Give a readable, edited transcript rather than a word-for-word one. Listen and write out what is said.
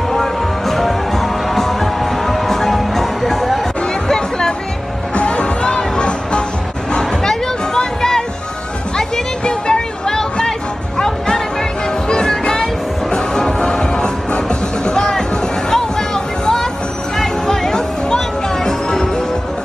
What do you think, Lovey? It was fun. Guys, it was fun, guys. I didn't do very well, guys. I was not a very good shooter, guys. But, oh well, we lost, guys, but it was fun, guys.